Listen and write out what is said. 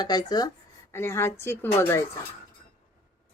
टाकायचं आणि हा चीक मोजायचा.